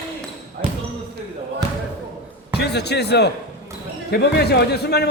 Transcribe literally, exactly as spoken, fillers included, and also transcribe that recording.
알 수 없는 스텝이다. 와. 취했어, 취했어. 대범이 씨 어제 술 많이.